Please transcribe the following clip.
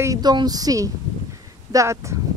They don't see that.